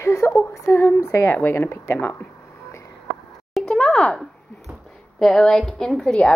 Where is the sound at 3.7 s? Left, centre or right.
Centre.